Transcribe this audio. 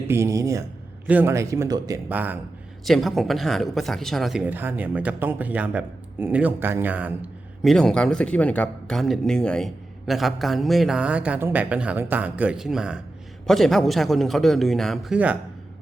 ปีนี้เนี่ยเรื่องอะไรที่มันโดดเด่นบ้างเช่นภาพของปัญหาและอุปสรรคที่ชาวราศีในท่านเนี่ยเหมือนกับต้องพยายามแบบในเรื่องของการงาน มีเรื่องของความรู้สึกที่มันเหมือนกับการเหน็ดเหนื่อยนะครับการเมื่อยล้าการต้องแบกปัญหาต่างๆ เกิดขึ้นมา เพราะเห็นภาพของผู้ชายคนหนึ่งเขาเดินลุยน้ำเพื่อ